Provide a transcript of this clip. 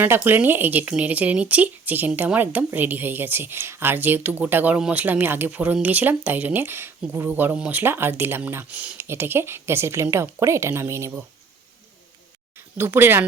ঢাকনাটা খুলে নিয়ে এই যে একটু নেড়ে চেড়ে নিচ্ছি, চিকেনটা আমার একদম রেডি হয়ে গেছে। আর যেহেতু গোটা গরম মশলা আমি আগে ফোড়ন দিয়েছিলাম, তাই জন্যে গুঁড়ো গরম মশলা আর দিলাম না। এটাকে গ্যাসের ফ্লেমটা অফ করে এটা নামিয়ে নেব। দুপুরে রান্না।